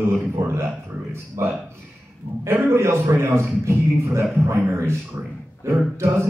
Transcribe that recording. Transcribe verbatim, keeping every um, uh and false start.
Looking forward to that in three weeks. But everybody else right now is competing for that primary screen. There are dozens.